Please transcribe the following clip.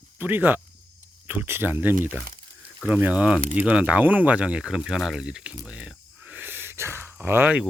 뿌리가 돌출이 안 됩니다. 그러면 이거는 나오는 과정에 그런 변화를 일으킨 거예요. 자, 아이고.